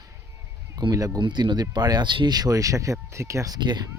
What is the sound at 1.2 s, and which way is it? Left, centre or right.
Speech, right.